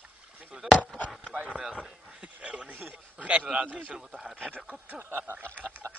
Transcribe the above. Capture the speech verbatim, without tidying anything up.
এখনই রাজহাঁসের মতো হাঁটা হাঁটা করতে।